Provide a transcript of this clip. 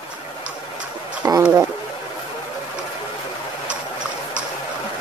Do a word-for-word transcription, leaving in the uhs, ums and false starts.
Anggo.